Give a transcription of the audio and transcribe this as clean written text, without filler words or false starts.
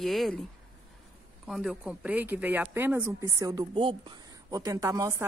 Ele, quando eu comprei, que veio apenas um pseudobulbo, vou tentar mostrar